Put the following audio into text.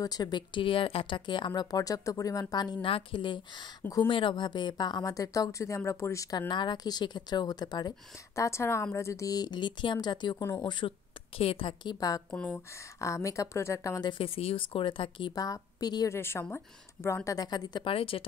হচ্ছে ব্যাকটেরিয়ার অ্যাটাকে, আমরা পর্যাপ্ত পরিমাণ পানি না খেলে, ঘুমের অভাবে বা আমাদের ত্বক যদি আমরা পরিষ্কার না রাখি সেক্ষেত্রেও হতে পারে। তাছাড়া আমরা যদি লিথিয়াম জাতীয় কোনো ওষুধ খেয়ে থাকি বা কোনো মেকআপ প্রোডাক্ট আমাদের ফেসে ইউজ করে থাকি বা পিরিয়ডের সময় ব্রণটা দেখা দিতে পারে, যেটা।